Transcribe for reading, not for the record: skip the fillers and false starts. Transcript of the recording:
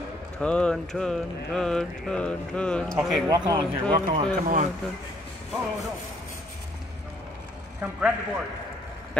Turn, turn, turn, turn, turn. Okay, walk along here. Walk along. Come along. Oh, no. Come, grab the board.